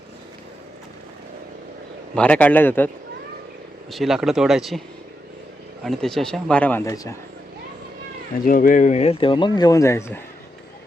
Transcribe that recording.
भाऱ्या काढल्या जातात. अशी लाकडं तोडायची आणि त्याच्या अशा भाऱ्या बांधायच्या आणि जेव्हा वेळ मिळेल तेव्हा मग घेऊन जायचं.